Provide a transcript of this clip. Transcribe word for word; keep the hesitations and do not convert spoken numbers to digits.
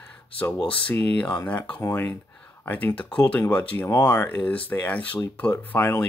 So we'll see on that coin. I think the cool thing about G M R is they actually put finally